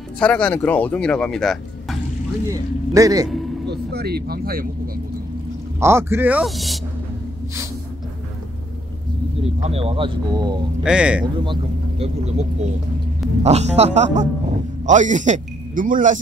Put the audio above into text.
살아가는 그런 어종이라고 합니다. 아니, 네네. 이거 수달이 밤사이에 먹고 간 고등어. 아, 그래요? 이들이 밤에 와가지고 네. 먹을 만큼 배부르게 먹고. 아, 이게 눈물 나시.